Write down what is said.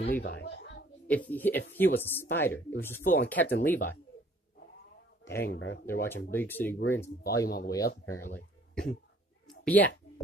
Levi. If he was a spider, it was just full on Captain Levi. Dang, bro. They're watching Big City Grins, volume all the way up, apparently. But yeah.